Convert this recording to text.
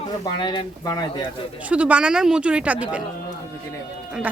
বানাই দেওয়া যাবে। শুধু বানানোর মজুরিটা দিবেন। মজুরি দিলেই হবে।